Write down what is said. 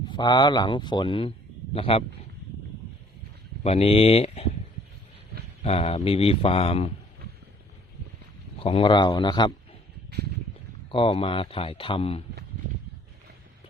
ฟ้าหลังฝนนะครับ วันนี้ บีบีฟาร์ม ของเรานะครับ ก็มาถ่ายทำ